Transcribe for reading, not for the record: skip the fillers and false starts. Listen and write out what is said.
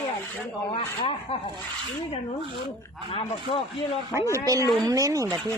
นี่ถนนปูนมาบอกโชคขี่รถ มันสิเป็นหลุมเนี่ยนี่บัดนี้